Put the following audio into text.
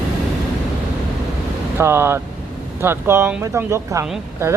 ถอดกรองไม่ต้องยกถังแต่